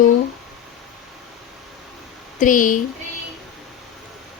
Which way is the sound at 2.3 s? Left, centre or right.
Left.